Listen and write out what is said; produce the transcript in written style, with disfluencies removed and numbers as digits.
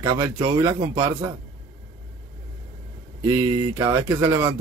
Camel Show y la comparsa. Y cada vez que se levantó.